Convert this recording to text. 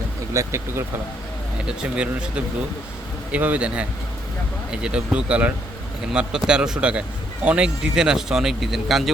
এগুলো একটা একটু করে ফেলান। এটা হচ্ছে মেরুনের সাথে ব্লু, এভাবে দেন। হ্যাঁ, এই যেটা ব্লু কালার, এখানে মাত্র 1300 টাকায়। অনেক ডিজাইন আসছে, অনেক ডিজাইন। কাঞ্জি।